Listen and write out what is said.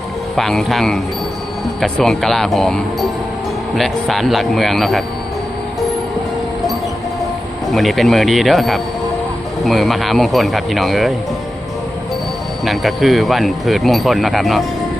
ฝั่งทาง กระทรวงกลาโหม และศาลหลักเมืองเนาะครับ มื้อนี้เป็นมื้อดีเด้อครับ มื้อมหามงคลครับพี่น้องเอ้ย นั่นก็คือวันพืชมงคลเนาะครับเนาะ